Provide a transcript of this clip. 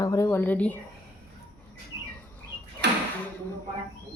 ঘরে অলরেডি।